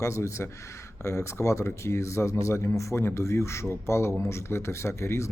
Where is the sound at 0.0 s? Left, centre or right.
Left.